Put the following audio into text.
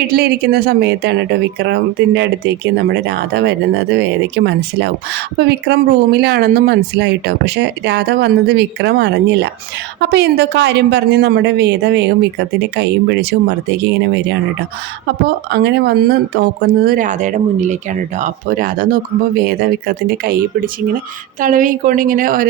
വീട്ടിലിരിക്കുന്ന സമയത്താണ് കേട്ടോ വിക്രമത്തിന്റെ അടുത്തേക്ക് നമ്മുടെ രാധ വരുന്നത് വേദയ്ക്ക് മനസ്സിലാവും. അപ്പോൾ വിക്രം റൂമിലാണെന്നും മനസ്സിലായിട്ടോ. പക്ഷേ രാധ വന്നത് വിക്രം അറിഞ്ഞില്ല. അപ്പോൾ എന്തോ കാര്യം പറഞ്ഞ് നമ്മുടെ വേദ വേഗം വിക്രത്തിന്റെ കൈയും പിടിച്ച് ഉമ്മറത്തേക്ക് ഇങ്ങനെ വരികയാണ് കേട്ടോ. അപ്പോൾ അങ്ങനെ വന്ന് നോക്കുന്നത് രാധയുടെ മുന്നിലേക്കാണ് കേട്ടോ. അപ്പോൾ രാധ നോക്കുമ്പോൾ വേദ വിക്രത്തിന്റെ കൈ പിടിച്ചിങ്ങനെ തടവിക്കൊണ്ട് ഇങ്ങനെ.